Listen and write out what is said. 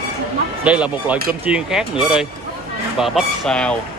Đây là một loại cơm chiên khác nữa đây. Và bắp xào.